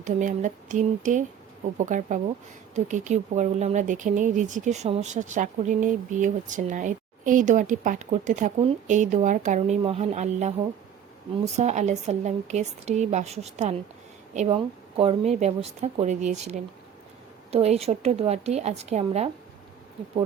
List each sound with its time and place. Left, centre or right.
0.0 s speech: right